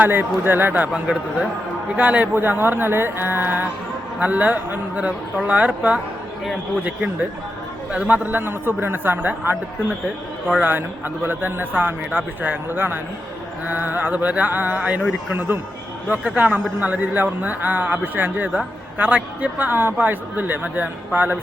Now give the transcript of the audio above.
കാലയ പൂജയിലായിട്ടാണ് പങ്കെടുത്തത്. ഈ കാലയ പൂജ എന്ന് പറഞ്ഞാൽ നല്ല എന്താ പറയുക, 900 രൂപ പൂജയ്ക്കുണ്ട്. അത് മാത്രമല്ല, നമ്മൾ സുബ്രഹ്മണ്യ സ്വാമിയുടെ അടുത്ത് നിന്നിട്ട് തൊഴാനും അതുപോലെ തന്നെ സ്വാമിയുടെ അഭിഷേകങ്ങൾ കാണാനും അതുപോലെ അതിനൊരുക്കുന്നതും ഇതൊക്കെ കാണാൻ പറ്റും. നല്ല രീതിയിൽ അവിടുന്ന് അഭിഷേകം ചെയ്ത കറക്റ്റ് പായസം ഇതില്ലേ, മറ്റേ.